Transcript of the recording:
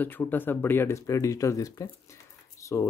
छोटा सा बढ़िया display, digital display. सो।